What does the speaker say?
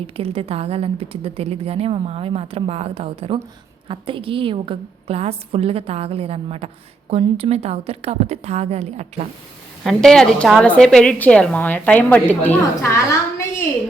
బయటికి వెళ్తే తాగాలనిపించిద్దో తెలియదు కానీ మా మామయ్య మాత్రం బాగా తాగుతారు. అత్తయ్యకి ఒక గ్లాస్ ఫుల్గా తాగలేరు అనమాట, కొంచెమే తాగుతారు, కాకపోతే తాగాలి అట్లా. అంటే అది చాలాసేపు ఎడిట్ చేయాలి మామయ్య, టైం పట్టిద్ది. చాలా ఉన్నాయి.